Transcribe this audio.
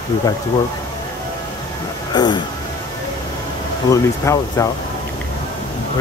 We're back to work. Pulling these pallets out.